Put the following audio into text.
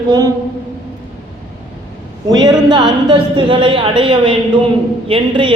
உயர்ந்த அந்தஸ்துகளை அடைய வேண்டும் என்று.